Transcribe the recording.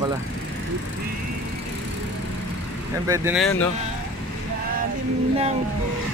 Pala. Yan, pwede na yan, no?